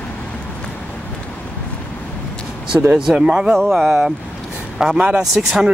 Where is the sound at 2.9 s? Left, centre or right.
Centre.